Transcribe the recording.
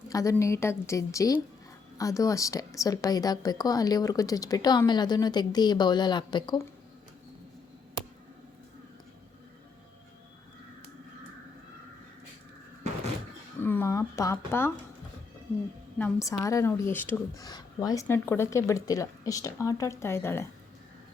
ಅದನ್ನು ನೀಟಾಗಿ ಜಜ್ಜಿ, ಅದು ಅಷ್ಟೇ ಸ್ವಲ್ಪ ಇದಾಗಬೇಕು, ಅಲ್ಲಿವರೆಗೂ ಜಜ್ಜಿಬಿಟ್ಟು ಆಮೇಲೆ ಅದನ್ನು ತೆಗ್ದು ಬೌಲಲ್ಲಿ ಹಾಕಬೇಕು. ಮಾ ಪಾಪ ನಮ್ಮ ಸಾರ ನೋಡಿ ಎಷ್ಟು ವಾಯ್ಸ್ ನೋಟ್ ಕೊಡೋಕ್ಕೆ ಬಿಡ್ತಿಲ್ಲ, ಎಷ್ಟು ಆಟಾಡ್ತಾ ಇದ್ದಾಳೆ.